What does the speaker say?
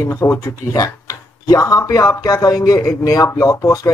हो चुकी है। यहाँ पे आप क्या करेंगे, एक नया ब्लॉग पोस्ट।